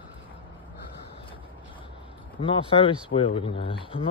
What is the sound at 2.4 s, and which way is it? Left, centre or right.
Speech, left.